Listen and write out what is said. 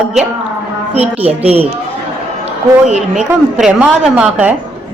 பாக்கியம் ஈட்டியது. கோயில் மிகவும் பிரமாதமாக.